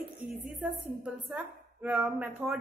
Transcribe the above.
एक इजी सा सिंपल सा मेथड।